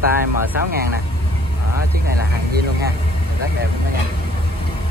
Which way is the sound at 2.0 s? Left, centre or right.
Right.